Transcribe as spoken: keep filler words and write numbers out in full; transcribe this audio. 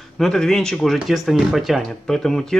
Но этот венчик уже тесто не потянет, поэтому тесто